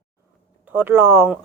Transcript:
ทดลอง